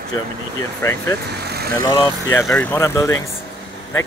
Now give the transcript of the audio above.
Germany here in Frankfurt, and a lot of very modern buildings. Next.